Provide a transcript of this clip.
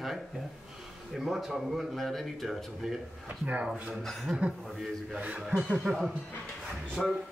Okay. Yeah. In my time, we weren't allowed any dirt on here. No. 25 years ago. You know. So.